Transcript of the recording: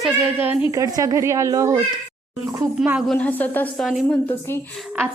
सगळेजण इकडच्या घरी आलो आहोत. खूप मागून हसत असतो आणि म्हणतो की.